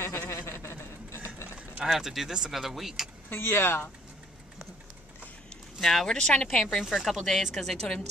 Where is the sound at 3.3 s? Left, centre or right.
Left.